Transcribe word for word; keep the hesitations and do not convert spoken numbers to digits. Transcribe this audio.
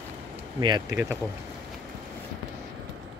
Miyad kita ko.